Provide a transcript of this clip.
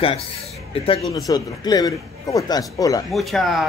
Está con nosotros. Clever, ¿cómo estás? Hola. Muchas